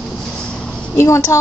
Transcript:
You gonna talk?